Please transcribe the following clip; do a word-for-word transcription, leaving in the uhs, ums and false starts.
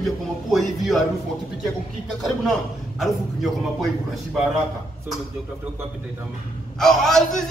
Kwa mapua hivi hiyo harufu wakipikia kupika karibu nao. Harufu kuingia kwa mapua hivi unashiba haraka. So umekuja kutafuta huko appetite ama? Ah, ah,